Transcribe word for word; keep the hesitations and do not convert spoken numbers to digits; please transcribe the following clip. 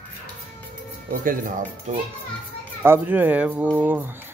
Okay जनाब, तो अब जो है वो।